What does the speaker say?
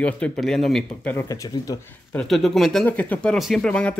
Yo estoy peleando a mis perros cachorritos, pero estoy documentando que estos perros siempre van a